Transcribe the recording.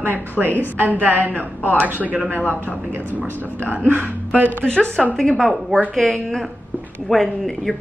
My place, and then I'll actually go to my laptop and get some more stuff done. But there's just something about working when your